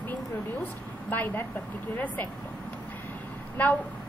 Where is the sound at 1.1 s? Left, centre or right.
Left.